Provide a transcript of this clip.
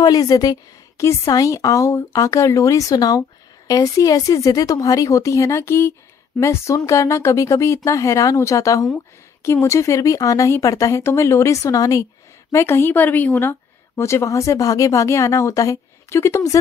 वाली जिदें कि साईं आओ, आकर लोरी सुनाओ, ऐसी ऐसी जिदें तुम्हारी होती है ना कि मैं सुन कर ना कभी कभी इतना हैरान हो जाता हूँ कि मुझे फिर भी आना ही पड़ता है तुम्हें लोरी सुनाने। मैं कहीं पर भी हूँ ना, मुझे वहां से भागे भागे आना होता है, क्योंकि तुम जिद।